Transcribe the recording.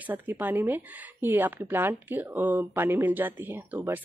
बरसात के पानी में ही आपके प्लांट की पानी मिल जाती है। तो बरसात।